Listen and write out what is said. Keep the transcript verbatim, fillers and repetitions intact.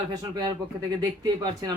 Fashion pair পক্ষ থেকে দেখতেই পারছেন।